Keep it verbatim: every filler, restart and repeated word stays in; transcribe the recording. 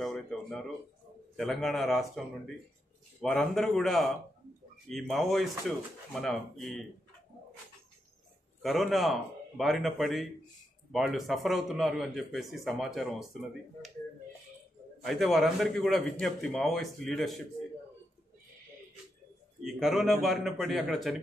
ఎవరైతే ఉన్నారో తెలంగాణ రాష్ట్రం నుండి వారందరూ కూడా ఈ మావోయిస్టు మన ఈ కరోనా బారిన పడి వాళ్ళు సఫర్ అవుతున్నారు అని చెప్పేసి సమాచారం వస్తున్నది. అయితే వారందరికీ కూడా విజ్ఞప్తి, మావోయిస్ట్ లీడర్షిప్ ఈ కరోనా బారిన పడి అక్కడ చని